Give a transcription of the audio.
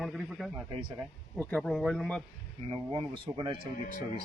કરી શકાય? હા, કરી શકાય. ઓકે, આપણો મોબાઈલ નંબર? 99 259 14120.